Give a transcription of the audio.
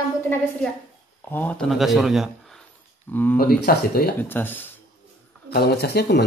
Lampu tenaga surya. Oh, tenaga surya. Oh, dicas itu ya? Dicas. Kalau ngecasnya kemana?